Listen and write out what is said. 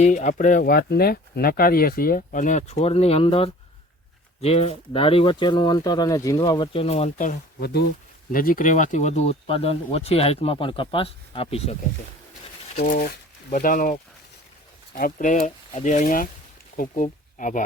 એ આપણે વાતને નકારીએ છીએ. અને છોડની અંદર જે ડાળી વચ્ચેનું અંતર અને ઝીંડવા વચ્ચેનું અંતર વધુ નજીક રહેવાથી વધુ ઉત્પાદન ઓછી હાઇટમાં પણ કપાસ આપી શકે છે. તો બધાનો આપણે આજે અહીંયા ખૂબ ખૂબ આભાર.